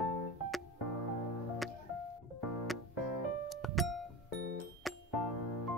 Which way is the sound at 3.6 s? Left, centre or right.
Centre.